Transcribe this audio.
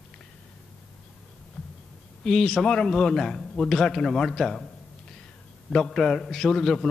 ಈ ಸಮಾರಂಭವನ್ನು ಉದ್ಘಾಟನೆ ಮಾಡ್ತಾ ಡಾಕ್ಟರ್ ಶಿವರುದ್ರಪ್ಪನ.